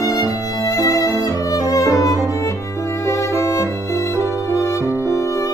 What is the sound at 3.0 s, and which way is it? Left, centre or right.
Violin, left.